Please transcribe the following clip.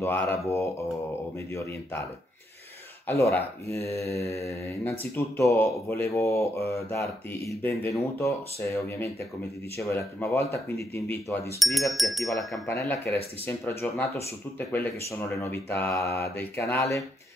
Arabo o medio orientale. Allora, innanzitutto volevo darti il benvenuto, se ovviamente, come ti dicevo, è la prima volta, quindi ti invito ad iscriverti, attiva la campanella che resti sempre aggiornato su tutte quelle che sono le novità del canale.